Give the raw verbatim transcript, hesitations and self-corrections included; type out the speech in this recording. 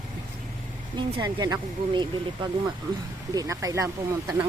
Minsan dyan ako bumibili pag ma- hindi na kailangan pumunta ng